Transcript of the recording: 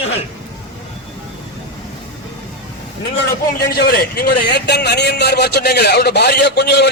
നിങ്ങളോടൊപ്പം ജനിച്ചവരെ, നിങ്ങളുടെ ഏട്ടൻ അനിയന്മാർ മറിച്ചിട്ടുണ്ടെങ്കിൽ അവരുടെ ഭാര്യ കുഞ്ഞുങ്ങൾ.